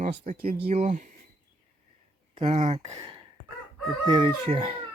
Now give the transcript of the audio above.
У нас таке діло. Так, тепер ще.